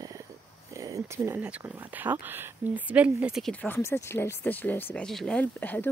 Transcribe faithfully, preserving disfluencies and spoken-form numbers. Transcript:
نتمنى انها تكون واضحة. بالنسبة للناس اللي كيدفعوا خمسة جلال، ستة جلال، سبعة جلال، هادو.